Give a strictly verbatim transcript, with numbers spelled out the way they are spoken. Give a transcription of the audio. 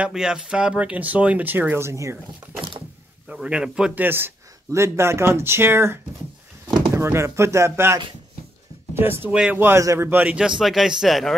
We have fabric and sewing materials in here. But we're gonna put this lid back on the chair, and we're gonna put that back just the way it was, everybody, just like I said, all right?